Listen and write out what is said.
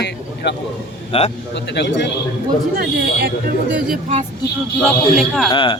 এরকম। হ্যাঁ। প্রত্যেকটা গ্রুপ। বলছি না যে একটার মধ্যে যে ফার্স্ট দুটো দুরকম লেখা। হ্যাঁ।